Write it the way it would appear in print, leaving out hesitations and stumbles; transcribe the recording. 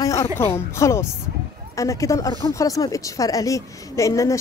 أرقام خلاص، أنا كده الأرقام خلاص ما بقتش فارقه. ليه؟ لأن أنا.